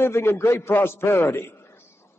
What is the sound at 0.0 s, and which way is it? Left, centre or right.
A man's voice, left.